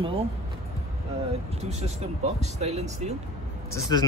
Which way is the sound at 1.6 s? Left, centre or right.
Right.